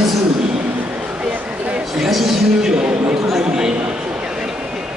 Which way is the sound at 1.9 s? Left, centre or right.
Centre.